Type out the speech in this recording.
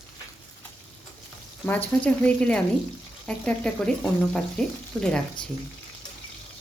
মাছ ভাজা হয়ে গেলে আমি একটা একটা করে অন্য পাত্রে তুলে রাখছি।